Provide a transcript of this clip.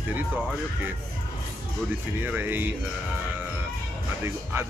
Territorio che lo definirei.